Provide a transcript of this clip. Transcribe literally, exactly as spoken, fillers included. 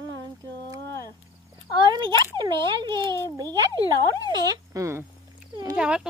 Chưa. Ôi nó bị rách nè mẹ, bị rách lỗ nữa nè. Ừ. Không sao hết.